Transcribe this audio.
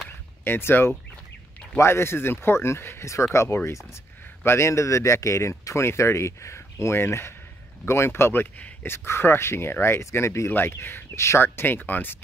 And so why this is important is for a couple of reasons. By the end of the decade in 2030, when going public is crushing it, right? It's going to be like Shark Tank on